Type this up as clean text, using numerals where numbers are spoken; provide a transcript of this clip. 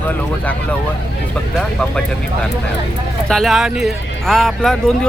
होवं, चांगलं होवं, ही फक्त बाप्पाचरणी प्रार्थना आहे. चालेल. आणि हा आपला 2 दिवस.